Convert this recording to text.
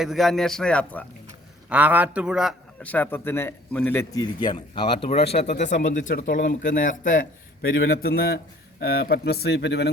പൈതൃകാന്വേഷണ യാത്ര ആറാട്ടുപുഴ ക്ഷേത്രത്തിന് മുന്നിലെത്തിയിരിക്കുകയാണ്. ആറാട്ടുപുഴ ക്ഷേത്രത്തെ സംബന്ധിച്ചിടത്തോളം നമുക്ക് നേരത്തെ പെരുവനത്തുനിന്ന് പത്മശ്രീ പെരുവനം